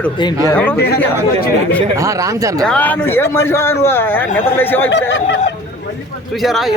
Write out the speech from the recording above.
రామ్ చరణ్. నువ్వు ఏం మనిషివా నువ్వు? నిద్రలేసావా ఇప్పుడే? చూసారా?